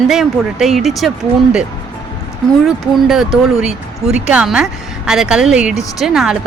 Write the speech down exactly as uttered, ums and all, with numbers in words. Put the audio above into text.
வெந்தயம் போட்டுட்டு இடித்த பூண்டு, முழு பூண்டை தோல் உரி உரிக்காமல் அதை கல்லில் இடிச்சிட்டு நாலு.